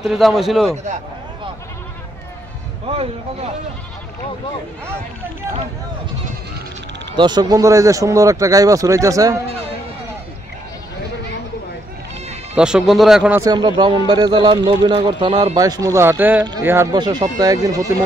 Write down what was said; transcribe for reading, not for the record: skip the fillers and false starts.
দাম হয়েছিল। দর্শক বন্ধুরা, এই যে সুন্দর একটা গাই বাছুর হইতেছে। দর্শক বন্ধুরা, এখন আছি আমরা ব্রাহ্মণবাড়িয়া জেলার নবীনগর থানার 22 মৌজা হাটে। এই হাট বসে সপ্তাহে একদিন প্রতি।